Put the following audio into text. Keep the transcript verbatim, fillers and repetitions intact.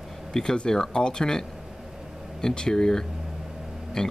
Because they are alternate interior.